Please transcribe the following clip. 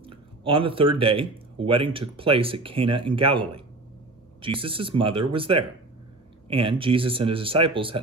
On the third day, a wedding took place at Cana in Galilee. Jesus' mother was there, and Jesus and his disciples had